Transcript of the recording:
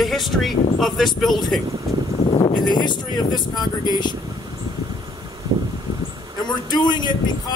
The history of this building, in the history of this congregation. And we're doing it because